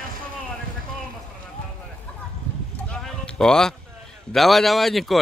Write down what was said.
О, давай, давай, Николь.